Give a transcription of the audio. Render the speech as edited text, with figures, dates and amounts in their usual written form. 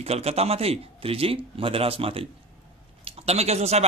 કલકત્તામાં થઈ, ત્રીજી મદ્રાસમાં થઈ. તમે કહેશો, સાહેબ.